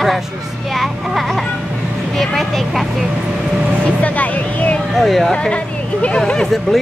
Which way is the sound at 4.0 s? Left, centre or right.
Left.